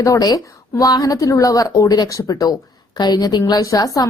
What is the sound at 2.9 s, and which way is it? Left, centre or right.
A woman's voice, left.